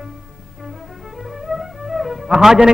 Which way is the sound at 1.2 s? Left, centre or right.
Centre.